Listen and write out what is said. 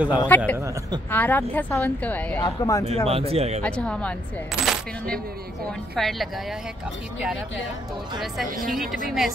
सावंत आया था ना। आराध्या सावंत कब आएगा? आपका मानसी सावंत। मानसी आएगा। अच्छा हाँ, मानसी आएगा। फिर उन्होंने बॉनफायर लगाया है काफ़ी प्यारा प्यारा, तो थोड़ा सा हीट भी।